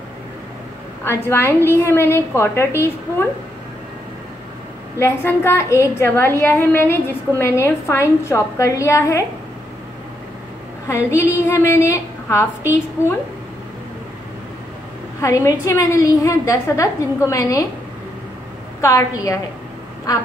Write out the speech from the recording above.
अजवाइन ली है मैंने 1/4 टीस्पून। लहसुन का एक जवा लिया है मैंने, जिसको मैंने फाइन चॉप कर लिया है। हल्दी ली है मैंने ½ टीस्पून। हरी मिर्चें मैंने ली हैं 10 अदद, जिनको मैंने काट लिया है। आप।